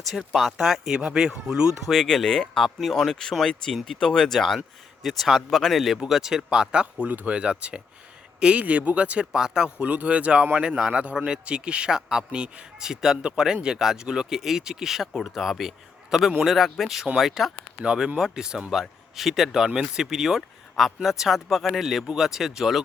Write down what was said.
গাছের পাতা এভাবে হলুদ হয়ে গেলে আপনি অনেক সময় চিন্তিত হয়ে যান যে ছাদ বাগানে লেবু গাছের পাতা হলুদ হয়ে যাচ্ছে। এই লেবু গাছের পাতা হলুদ হয়ে যাওয়া মানে নানা ধরনের চিকিৎসা আপনি সিদ্ধান্ত করেন যে গাছগুলোকে এই চিকিৎসা করতে হবে। তবে মনে রাখবেন, সময়টা নভেম্বর ডিসেম্বর, শীতের ডরমেন্সি পিরিয়ড। আপনার ছাদ বাগানে লেবু গাছের জল।